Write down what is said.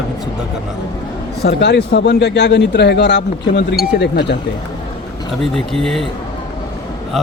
सुद्धा करणार आहोत. सरकार स्थापन का क्या गणित रहेगा और आप मुख्यमंत्री किसे देखना चाहते हैं? अभी देखिए.